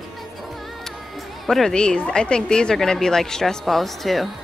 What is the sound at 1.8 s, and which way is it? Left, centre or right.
A woman's voice, centre.